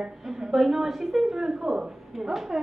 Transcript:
But you know what? She seems really cool. Yeah. Okay.